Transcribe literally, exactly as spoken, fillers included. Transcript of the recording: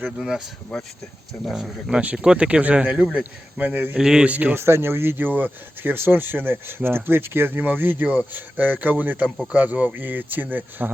Вже до нас, бачите, це наші вже Наші котики вже. Вони мене люблять. У мене відео Львівські. є останнє відео з Херсонщини. Да. В тепличці я знімав відео, е, кавуни там показував і ціни.